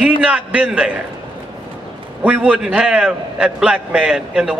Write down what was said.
He not been there, we wouldn't have that black man in the